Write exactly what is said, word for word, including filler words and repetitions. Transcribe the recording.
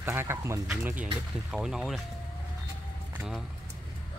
Tá cắt mình cũng lấy cái dàn đít thì khỏi nói đây. Đó.